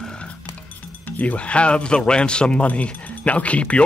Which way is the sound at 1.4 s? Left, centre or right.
Left.